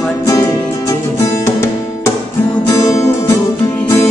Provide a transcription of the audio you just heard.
Wa teri.